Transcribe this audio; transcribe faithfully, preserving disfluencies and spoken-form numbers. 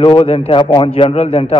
Below, then tap on general, then tap.